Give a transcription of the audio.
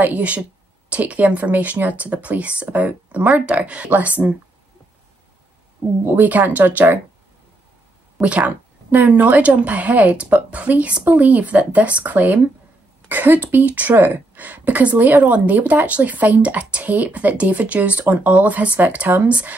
You should take the information you had to the police about the murder. Listen, we can't judge her. We can't. Now, not to jump ahead, but police believe that this claim could be true because later on they would actually find a tape that David used on all of his victims.